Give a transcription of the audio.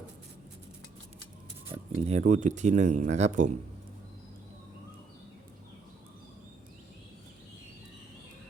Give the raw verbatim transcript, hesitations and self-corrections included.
แอดมินให้รูดจุดที่หนึ่งนะครับผม